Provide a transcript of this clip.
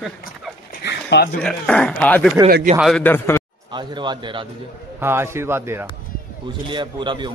हाथ दुखने लग गया, हाथ में दर्द। आशीर्वाद दे रहा तुझे। हाँ आशीर्वाद दे रहा। पूछ लिया पूरा भी।